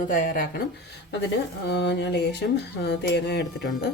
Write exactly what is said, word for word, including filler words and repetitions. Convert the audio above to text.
തയ്യാറാക്കണം. അതിന് ഞാൻ ലേശം തേങ്ങ എടുത്തിട്ടുണ്ട്.